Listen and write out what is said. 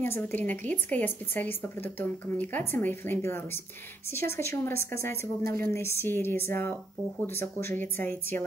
Меня зовут Ирина Крицкая, я специалист по продуктовым коммуникациям Oriflame Беларусь. Сейчас хочу вам рассказать об обновленной серии по уходу за кожей лица и тела.